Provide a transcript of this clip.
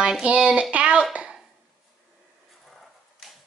In, out.